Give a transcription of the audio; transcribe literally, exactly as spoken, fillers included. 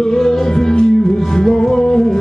Loving you is wrong.